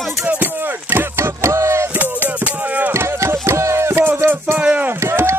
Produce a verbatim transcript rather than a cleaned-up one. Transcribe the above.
For the fire!